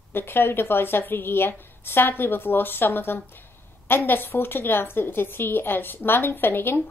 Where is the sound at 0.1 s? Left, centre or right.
Left.